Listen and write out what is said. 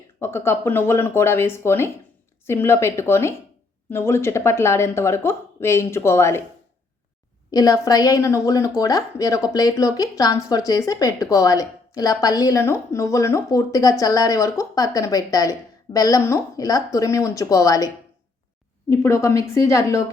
ఒక కప్పు నువ్వులను కూడా వేసుకొని సిమ్లో పెట్టుకొని నువ్వులు చిటపట్లాడేంత వరకు వేయించుకోవాలి. ఇలా ఫ్రై అయిన నువ్వులను కూడా వేరొక ప్లేట్లోకి ట్రాన్స్ఫర్ చేసి పెట్టుకోవాలి. ఇలా పల్లీలను నువ్వులను పూర్తిగా చల్లారే వరకు పక్కన పెట్టాలి. బెల్లంను ఇలా తురిమి ఉంచుకోవాలి. ఇప్పుడు ఒక మిక్సీ జార్లోకి.